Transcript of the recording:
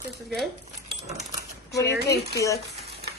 This is good. What do you think, Felix?